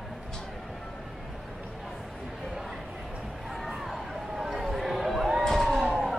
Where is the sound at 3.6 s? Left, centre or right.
Centre.